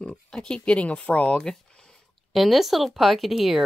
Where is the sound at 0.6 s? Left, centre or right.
Left.